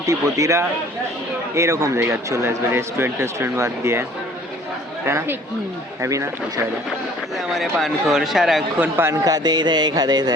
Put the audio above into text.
কোটিপতিরা এরকম জায়গা চলে আসবে, রেস্টুরেন্ট ফেস্টুরেন্ট বাদ দিয়ে, তাই না? হ্যাবি না বিষয়টা? আমার পান খোর সারাক্ষণ পান খাতেই থাকে, খাতেই থাকে।